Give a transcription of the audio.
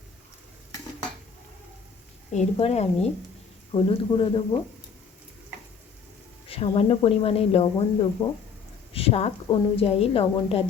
এরপরে আমি হলুদ গুঁড়ো দেবো, সামান্য পরিমাণে লবণ দেবো। শাক অনুযায়ী লবণটা।